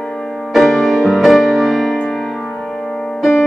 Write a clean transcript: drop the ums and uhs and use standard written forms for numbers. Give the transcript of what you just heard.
(no speech)